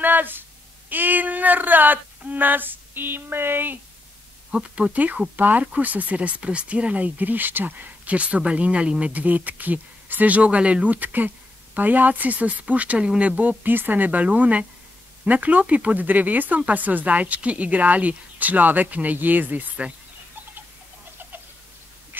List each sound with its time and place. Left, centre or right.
0.0 s speech: right
4.5 s speech: centre
4.9 s speech: right